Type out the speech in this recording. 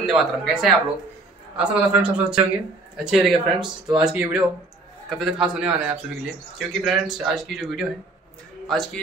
वंदे मातरम। कैसे हैं आप लोग? आशा करता हूँ फ्रेंड्स सब अच्छे होंगे, अच्छे रहेंगे फ्रेंड्स। तो आज की ये वीडियो काफ़ी ज़्यादा खास होने वाला है आप सभी के लिए, क्योंकि फ्रेंड्स आज की जो वीडियो है, आज की।